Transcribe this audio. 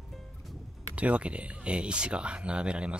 というわけで、石が並べられま